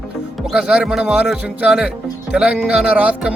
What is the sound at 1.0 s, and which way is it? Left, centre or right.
Speech, right.